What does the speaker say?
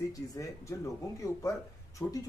चीजें जो लोगों के ऊपर छोटी।